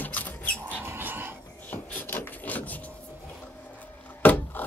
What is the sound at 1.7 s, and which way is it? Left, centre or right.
Wood, left.